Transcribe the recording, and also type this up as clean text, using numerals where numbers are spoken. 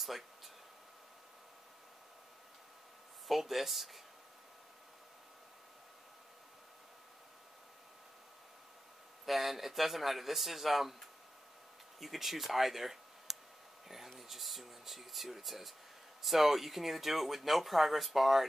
Select full disk. Then it doesn't matter. This is, you could choose either. Here, let me just zoom in so you can see what it says. So you can either do it with no progress bar,